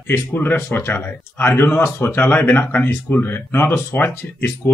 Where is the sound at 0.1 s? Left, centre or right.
Left.